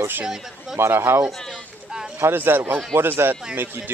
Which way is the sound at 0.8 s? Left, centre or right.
Right.